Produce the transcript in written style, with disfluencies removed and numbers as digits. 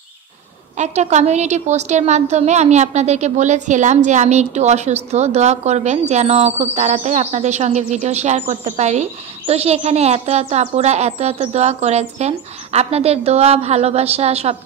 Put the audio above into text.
একটা কমিউনিটি পোস্টের মাধ্যমে আমি আপনাদেরকে বলেছিলাম যে আমি একটু অসুস্থ, দোয়া করবেন যেন খুব তাড়াতাড়ি আপনাদের সঙ্গে ভিডিও শেয়ার করতে পারি। তো সেখানে এত এত আপুরা এত এত দোয়া করেছেন, আপনাদের দোয়া ভালোবাসা সব।